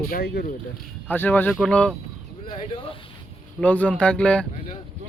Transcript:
আশেপাশে কোনো লোকজন থাকলে।